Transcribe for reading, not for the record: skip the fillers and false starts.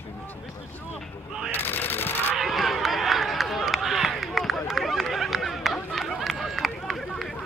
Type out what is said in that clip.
Opportunity.